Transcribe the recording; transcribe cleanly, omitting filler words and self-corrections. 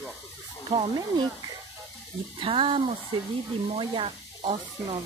Spomenik i tamo se vidi moja osnova.